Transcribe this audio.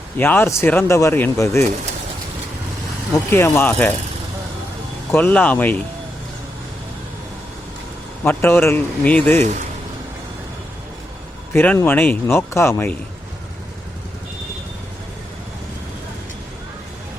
யார் சிறந்தவர் என்பது முக்கியமாக கொல்லாமை, மற்றவர்கள் மீது பிறன்மனை நோக்காமை.